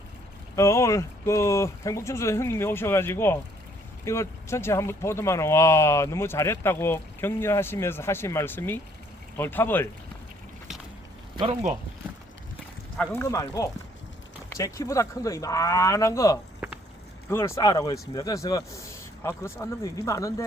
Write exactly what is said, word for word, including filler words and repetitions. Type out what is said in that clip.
어, 오늘 그 행복준수 형님이 오셔가지고 이거 전체 한번 보더만 와 너무 잘했다고 격려하시면서 하신 말씀이 돌탑을 이런 거 작은 거 말고 제 키보다 큰 거 이만한 거 그걸 쌓으라고 했습니다. 그래서 제가 아 그거 쌓는 거 일이 많은데.